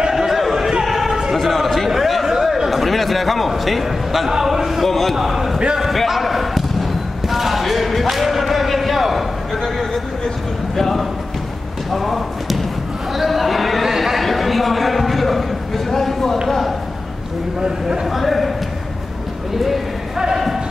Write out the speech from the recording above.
No se la hora, ¿sí? La primera se la dejamos, ¿sí? Dale, vamos, dale. Venga.